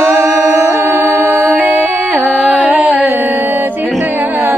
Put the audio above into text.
Ôi, ꞌsịn ꞌtẹ